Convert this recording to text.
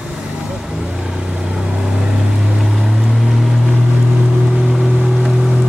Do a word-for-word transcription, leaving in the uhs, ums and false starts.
(no speech)